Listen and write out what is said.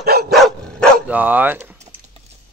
Giỏi.